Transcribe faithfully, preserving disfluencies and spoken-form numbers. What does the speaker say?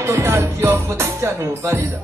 Total qui offre des canaux valides.